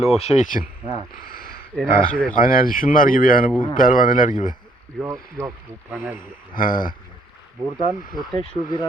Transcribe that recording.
O şey için. Ha. Enerji verecek. Enerji şunlar gibi yani, bu pervaneler gibi. Yok yok, bu panel. He. Buradan öte şu biraz.